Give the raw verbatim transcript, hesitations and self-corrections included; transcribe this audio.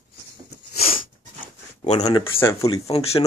one hundred percent fully functional.